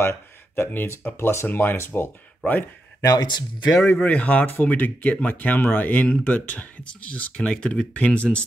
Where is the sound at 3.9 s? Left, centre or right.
Left.